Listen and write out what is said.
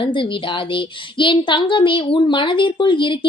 மறந்து விடாதே. என் தங்கமே, உன் மனதிற்குள் இருக்கின்ற